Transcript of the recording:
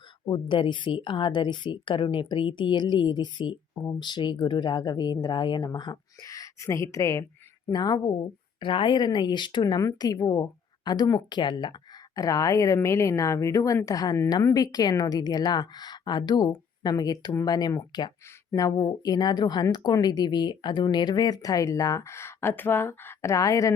ಉದ್ಧರಿಸಿ, ಆಧರಿಸಿ, ಕರುಣೆ ಪ್ರೀತಿಯಲ್ಲಿ ಇರಿಸಿ. ಓಂ ಶ್ರೀ ಗುರು ರಾಘವೇಂದ್ರಾಯ ನಮಃ. ಸ್ನೇಹಿತರೆ, ನಾವು ರಾಯರನ್ನು ಎಷ್ಟು ನಂಬ್ತೀವೋ ಅದು ಮುಖ್ಯ ಅಲ್ಲ, ರಾಯರ ಮೇಲೆ ನಾವಿಡುವಂತಹ ನಂಬಿಕೆ ಅನ್ನೋದಿದೆಯಲ್ಲ, ಅದು ನಮಗೆ ತುಂಬಾ ಮುಖ್ಯ. ನಾವು ಏನಾದರೂ ಅಂದ್ಕೊಂಡಿದ್ದೀವಿ, ಅದು ನೆರವೇರ್ತಾ ಇಲ್ಲ, ಅಥವಾ ರಾಯರನ್ನು.